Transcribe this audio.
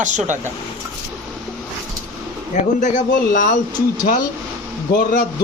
500 টাকা। এখন দেখাবো লাল চুইঠাল গররা।